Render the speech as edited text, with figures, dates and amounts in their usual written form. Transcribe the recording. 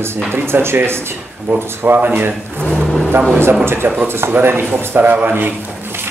Uznesenie 36, bolo to schválenie tabuli započatia procesu verejných obstarávaní.